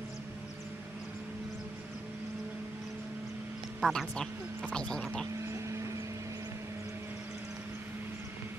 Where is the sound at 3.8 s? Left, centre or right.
Centre.